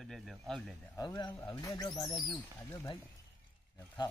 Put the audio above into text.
ले लो, आओ ले लो, आओ, आओ, आओ ले लो, बालाजी उठा लो भाई, लो, खाओ।